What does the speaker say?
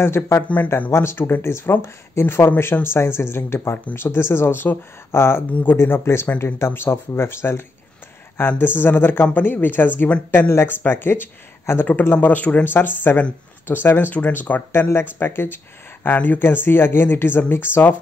Department and one student is from Information Science Engineering Department. So this is also good placement in terms of web salary. And this is another company which has given 10 lakhs package, and the total number of students are 7. So 7 students got 10 lakhs package, and you can see again it is a mix of